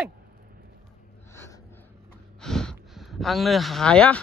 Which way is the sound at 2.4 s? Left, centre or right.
Centre.